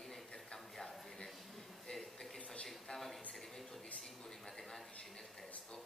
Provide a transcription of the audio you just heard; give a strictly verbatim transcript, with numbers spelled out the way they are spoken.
Intercambiabile, eh, perché facilitava l'inserimento di simboli matematici nel testo.